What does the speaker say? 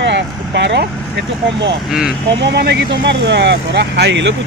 12, সেইটো কম। কম মানে কি তোমাৰ ধৰা হাই হিলত।